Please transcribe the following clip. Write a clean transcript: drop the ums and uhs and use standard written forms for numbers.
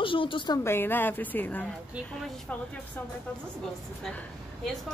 Juntos também, né, Priscila? É, aqui, como a gente falou, tem opção para todos os gostos, né? Tem os